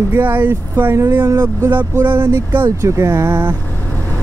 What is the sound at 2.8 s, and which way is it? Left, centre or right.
Speech, right.